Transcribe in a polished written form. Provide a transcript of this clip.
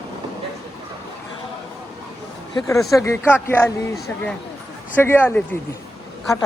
इकडं सगळी काकी आली, सगळे सगळे आले तिथे. खटा.